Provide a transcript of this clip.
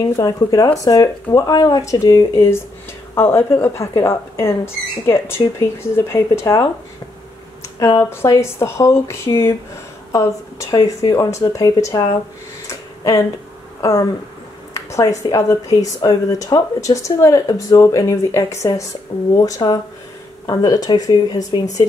When I cook it up. So what I like to do is I'll open the packet up and get two pieces of paper towel, and I'll place the whole cube of tofu onto the paper towel and place the other piece over the top just to let it absorb any of the excess water that the tofu has been sitting.